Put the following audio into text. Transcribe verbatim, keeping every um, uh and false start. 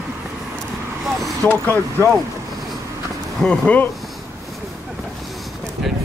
Soccer Joe.